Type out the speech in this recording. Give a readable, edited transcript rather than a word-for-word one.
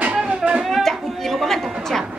Nimekwambia nitakuchapa.